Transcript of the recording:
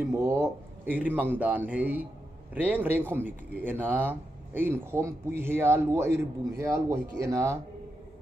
Mo ei rimang dan hei reng reng khom hi ki ena, ei inkhawmpui hei a lua, ei ribum hei a lua hi ki ena.